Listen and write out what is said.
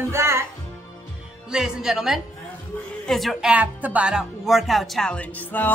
And that, ladies and gentlemen, is your Ab Tabata workout challenge. So